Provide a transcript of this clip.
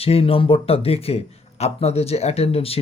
সেই নম্বরটা দেখে আপনাদের যে অ্যাটেন্ডেন্স।